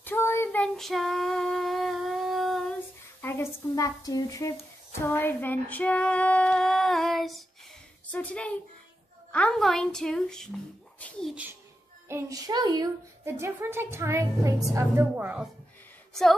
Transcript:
Toyventures. I guess come back to Trip Toyventures. So today I'm going to teach and show you the different tectonic plates of the world. So